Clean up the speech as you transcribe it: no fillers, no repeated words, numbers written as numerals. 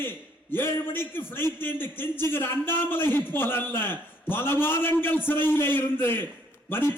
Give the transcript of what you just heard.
7 மணிக்கு பிளைட் என்று கெஞ்சுகிற அண்ணாமலையை போல அல்ல, பல மாதங்கள் சிறையிலே இருந்து.